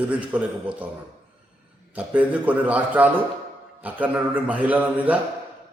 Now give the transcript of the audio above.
జీర్ణించుకోలేకపోతా ఉన్నాడు. తప్పేంది, కొన్ని రాష్ట్రాలు అక్కడ నుండి మహిళల మీద.